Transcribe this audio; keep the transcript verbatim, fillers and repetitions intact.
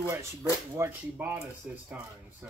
What she what she bought us this time. So.